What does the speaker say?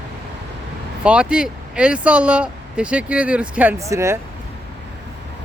Fatih el salla. Teşekkür ediyoruz kendisine.